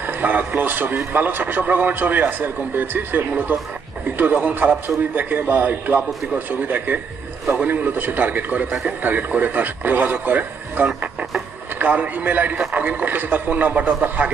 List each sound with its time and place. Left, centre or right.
0.0 s speech: right